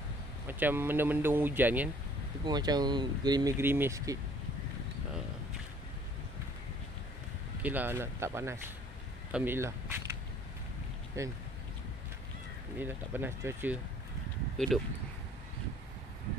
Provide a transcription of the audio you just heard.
Macam mendung-mendung hujan kan. Dia pun macam gerimis-gerimis sikit. Okey lah, nak tak panas. Alhamdulillah. Kan. Alhamdulillah tak panas cuaca. Redup.